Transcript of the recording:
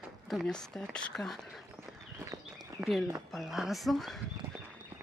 Do miasteczka Biella Palazzo.